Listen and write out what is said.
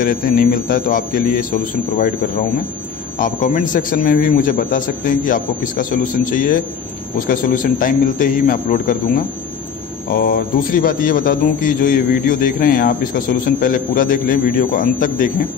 रहते हैं, नहीं मिलता है, तो आपके लिए सॉल्यूशन प्रोवाइड कर रहा हूँ मैं। आप कमेंट सेक्शन में भी मुझे बता सकते हैं कि आपको किसका सॉल्यूशन चाहिए, उसका सॉल्यूशन टाइम मिलते ही मैं अपलोड कर दूंगा। और दूसरी बात ये बता दूं कि जो ये वीडियो देख रहे हैं आप, इसका सॉल्यूशन पहले पूरा देख लें, वीडियो को अंत तक देखें।